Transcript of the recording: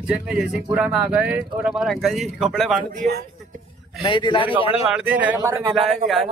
उज्जैन में जयसिंहपुरा में आ गए और हमारे अंकल जी कपड़े बांट दिए, नहीं दिलाए कपड़े बांट दिए, नए कपड़े दिलाए।